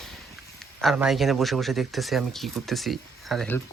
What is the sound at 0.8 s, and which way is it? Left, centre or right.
Speech, centre.